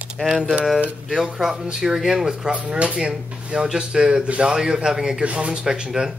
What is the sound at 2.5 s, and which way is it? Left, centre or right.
A man's voice, right.